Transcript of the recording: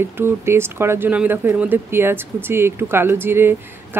একটু টেস্ট করার জন্য আমি দেখো এর মধ্যে পেঁয়াজ কুচি, একটু কালো জিরে,